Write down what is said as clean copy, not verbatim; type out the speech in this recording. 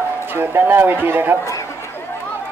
เชิญด้านหน้าเวทีเลยครับ